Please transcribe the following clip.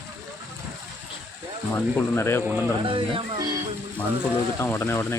மண்புழு நிறையா கொண்டு வந்திருந்தாங்க. மண்புழுவுக்கு தான் உடனே உடனே.